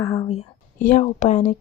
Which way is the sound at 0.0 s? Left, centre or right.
Centre.